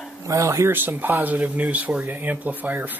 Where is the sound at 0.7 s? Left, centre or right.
Right.